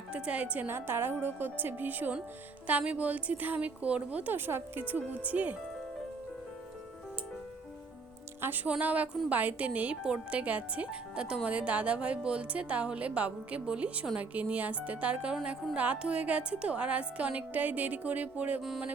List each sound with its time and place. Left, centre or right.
0.1 s a woman's voice: right
0.7 s a woman's voice: right
8.4 s a woman's voice: right